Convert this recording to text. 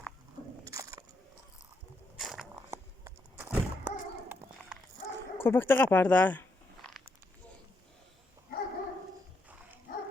Köpek de kapar da.